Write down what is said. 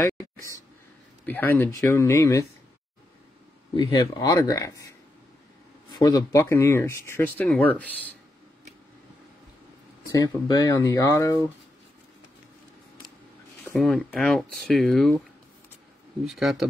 Behind the Joe Namath, we have autograph for the Buccaneers, Tristan Wirfs. Tampa Bay on the auto. Going out to, who's got the